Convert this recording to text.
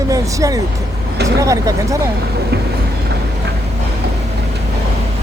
시간이 지나가니까 괜찮아요.